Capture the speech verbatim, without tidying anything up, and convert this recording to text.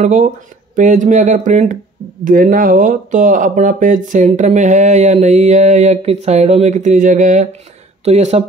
को पेज में अगर प्रिंट देना हो तो अपना पेज सेंटर में है या नहीं है, या किस साइडों में कितनी जगह है, तो ये सब।